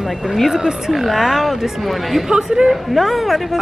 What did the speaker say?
The music was too loud this morning. You posted it? No, I didn't post.